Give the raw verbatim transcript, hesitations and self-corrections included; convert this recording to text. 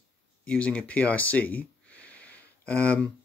using a P I C. Um,